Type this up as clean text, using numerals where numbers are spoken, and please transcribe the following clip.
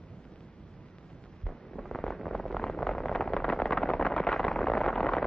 (no speech)